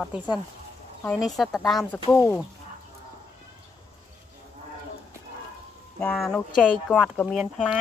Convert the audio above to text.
ទីសិនហើយនេះសិតតដើមសគូចានោះចេកគាត់ក៏មានផ្លែ។